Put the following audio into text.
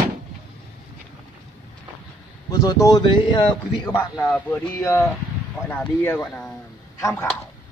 Vừa rồi tôi với quý vị các bạn là vừa đi gọi là tham khảo.